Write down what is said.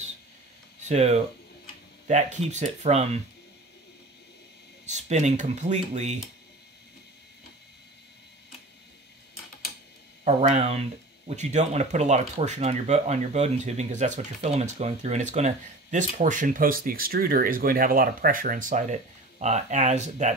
So that keeps it from spinning completely around, which you don't want to put a lot of torsion on your Bowden tubing because that's what your filament's going through, and it's going to, this portion post the extruder is going to have a lot of pressure inside it as that.